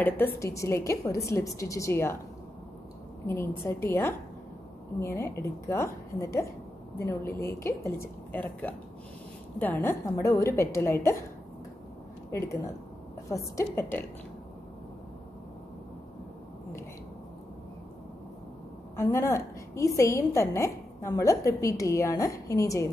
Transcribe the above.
അടുത്ത സ്റ്റിച്ചിലേക്ക് ഒരു slip stitch ചെയ്യുക. ഇങ്ങനെ ഇൻസേർട്ട് ചെയ്യുക, ഇങ്ങനെ എടുക്കുക, എന്നിട്ട് ഇതിനുള്ളിലേക്ക് വലിച്ച് ഇറക്കുക. ഇതാണ് നമ്മുടെ ഒരു പെറ്റലായിട്ട് എടുക്കുന്നത്, ഫസ്റ്റ് പെറ്റൽ അല്ലേ. അങ്ങനെ ഈ സെയിം തന്നെ നമ്മൾ റിപ്പീറ്റ് ചെയ്യുകയാണ് ഇനി ചെയ്യുന്നത്.